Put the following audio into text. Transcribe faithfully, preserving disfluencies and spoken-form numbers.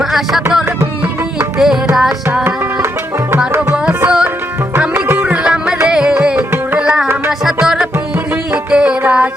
আশা তোর পিরিতের আশা। বারো বছর আমি ঘুরলাম রে, ঘুরলাম আশা তোর পিরিতের আশা।